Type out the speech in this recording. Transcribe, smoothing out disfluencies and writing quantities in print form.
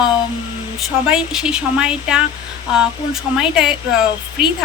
সবাই সেই সময়টা কোন সময়টায় ফ্রি।